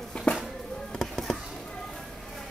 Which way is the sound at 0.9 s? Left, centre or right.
Centre.